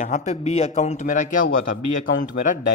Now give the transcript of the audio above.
यहाँ पे B account मेरा क्या हुआ था, बी अकाउंट मेरा।